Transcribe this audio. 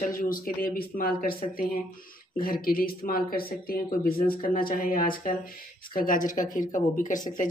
Use के लिए भी इस्तेमाल कर सकते हैं, घर के लिए इस्तेमाल कर सकते हैं, कोई बिज़नेस करना चाहे आजकल इसका गाजर का खीर का वो भी कर सकते हैं।